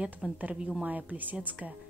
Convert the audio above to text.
В интервью Майя Плисецкая